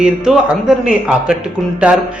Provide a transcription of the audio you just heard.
తీరుతో అందరినీ ఆకట్టుకుంటారు.